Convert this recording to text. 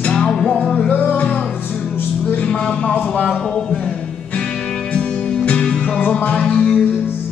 I want love to split my mouth wide open, cover my ears.